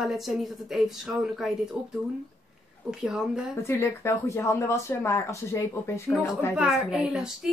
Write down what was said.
Toiletten zijn niet altijd even schoon, dan kan je dit opdoen. Op je handen. Natuurlijk wel goed je handen wassen, maar als de zeep op is, kan je altijd Nog een paar dit gebruiken. Elastiek.